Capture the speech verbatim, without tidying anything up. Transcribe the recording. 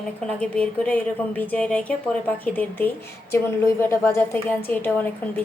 অনেকক্ষণ আগে বের করে এরকম ভিজায় রেখে পরে পাখিদের দিই। যেমন লইবাটা বাজার থেকে আনছি, এটা অনেকক্ষণ।